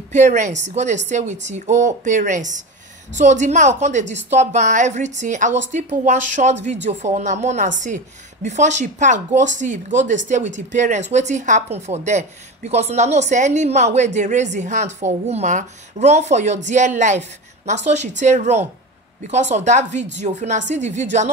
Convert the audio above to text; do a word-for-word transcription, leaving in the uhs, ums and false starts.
Parents, go dey stay with im own parents. So the man go come dey disturb am, everything. I go still put one short video for una make una see before she pack go see, go dey stay with the parents, wetin happen for there. Because una know say any man wey dey raise the hand for woman, run for your dear life. Na so she take run because of that video. If una see the video, I no.